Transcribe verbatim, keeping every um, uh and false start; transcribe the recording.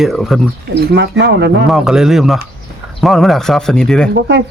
เพิ่น มักเมาแล้วเนาะ เมาก็เลยลืมเนาะ เมาแล้วมันอยากซับสนิทดีเลย บ่เคย